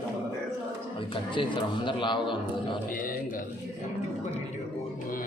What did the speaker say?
అది కట్ చేస్తారు, అందరు లావుగా ఉంది. ఏం కాదు.